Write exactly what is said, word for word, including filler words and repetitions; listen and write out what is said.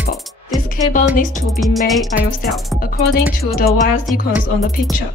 This cable needs to be made by yourself, according to the wire sequence on the picture.